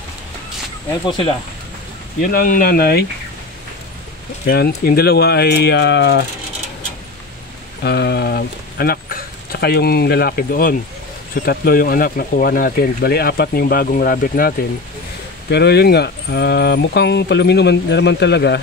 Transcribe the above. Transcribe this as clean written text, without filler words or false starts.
Ayan po sila. Yun ang nanay. Ayan, yung dalawa ay anak, tsaka yung lalaki doon. So tatlo yung anak nakuha natin. Bali apat na yung bagong rabbit natin. Pero yun nga, mukhang palomino na naman talaga.